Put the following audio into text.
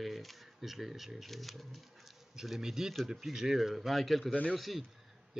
Je les médite depuis que j'ai 20 et quelques années aussi.